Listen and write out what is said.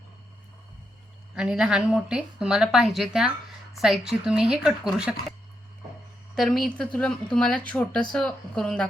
आणि लहान मोठे तुम्हाला पाहिजे त्या साईजचे तुम्ही हे कट करू शकता. तर मी इथं तुम्हाला छोटंसं करून दाखव.